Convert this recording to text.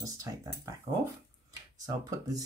Let's take that back off. So I'll put this